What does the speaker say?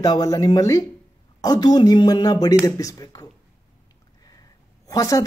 ಇದ್ದಾವಲ್ಲ ನಿಮ್ಮಲ್ಲಿ, ಅದು ನಿಮ್ಮನ್ನು ಬಡಿದೆಬ್ಬಿಸಬೇಕು. ಹೊಸ.